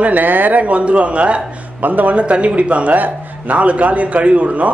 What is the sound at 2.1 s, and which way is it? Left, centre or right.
A man's voice, right.